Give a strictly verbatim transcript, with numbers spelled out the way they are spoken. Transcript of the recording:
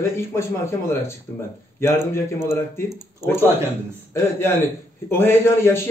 Ve ilk maçıma hakem olarak çıktım ben. Yardımcı hakem olarak değil. Orta hakemdiniz. Evet, yani o heyecanı yaşayan.